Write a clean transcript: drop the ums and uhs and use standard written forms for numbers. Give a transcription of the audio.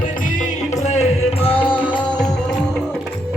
నీ ప్రేమ.